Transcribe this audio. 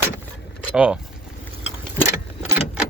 O.